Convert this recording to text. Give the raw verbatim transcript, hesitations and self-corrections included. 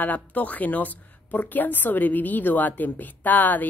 Adaptógenos porque han sobrevivido a tempestades,